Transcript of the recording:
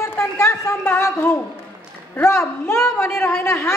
परिवर्तनका संवाहक हौँ र म भनेर होइन।